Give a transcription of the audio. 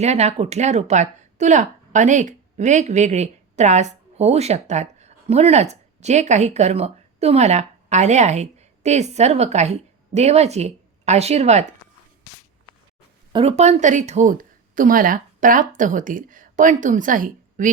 ना कुठल्या रूपात तुला अनेक वेगवेगळे त्रास होऊ शकतात. म्हणूनच जे काही कर्म तुम्हाला आले आहेत ते सर्व काही देवाचे आशीर्वाद रूपांतरित होत तुम्हाला प्राप्त होतील. पण तुमचाही.